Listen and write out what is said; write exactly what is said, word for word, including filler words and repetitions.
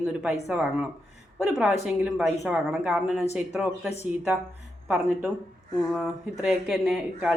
ഒരു പൈസ വാങ്ങണം, ഒരു പ്രാവശ്യമെങ്കിലും പൈസ വാങ്ങണം. കാരണം എന്താണെന്ന് വെച്ചാൽ ഇത്രയൊക്കെ ചീത്ത പറഞ്ഞിട്ടും ഇത്രയൊക്കെ എന്നെ.